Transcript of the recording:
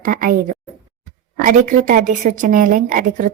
ಐದು. ಅಧಿಕೃತ ಅಧಿಸೂಚನೆಯ ಲಿಂಕ್ ಅಧಿಕೃತ.